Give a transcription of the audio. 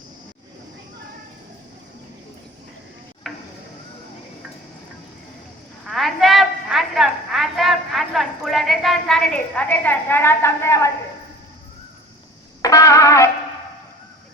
Hands up, hands down, hands up, hands down. School attention, stand at ease. Attention, stand up, thumbs up.